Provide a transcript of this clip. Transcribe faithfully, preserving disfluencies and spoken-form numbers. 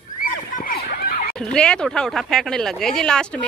रेत उठा उठा फेंकने लग गए जी लास्ट में।